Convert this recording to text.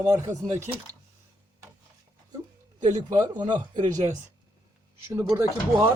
Arkasındaki delik var, ona vereceğiz. Şimdi buradaki buhar.